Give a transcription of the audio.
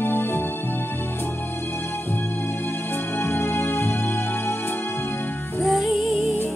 They